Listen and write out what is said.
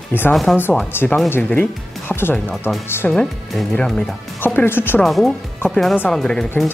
이산화탄소와 지방질들이 합쳐져 있는 어떤 층을 의미를 합니다. 커피를 추출하고 커피를 하는 사람들에게는 굉장히